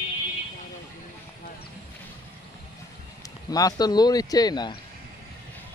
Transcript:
মাছ তো লড়িচ্ছেই না।